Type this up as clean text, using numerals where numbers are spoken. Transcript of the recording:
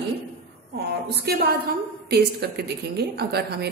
और उसके बाद हम टेस्ट करके देखेंगे। अगर हमें